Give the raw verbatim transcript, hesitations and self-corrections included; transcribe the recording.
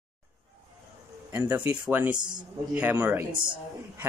And the fifth one is hemorrhoids.